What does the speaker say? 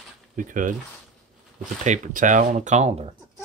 We could, with a paper towel and a colander.